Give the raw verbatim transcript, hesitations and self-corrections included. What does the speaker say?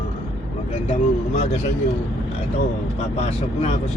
Magandang umaga sa inyo. Ito, papasok na ako.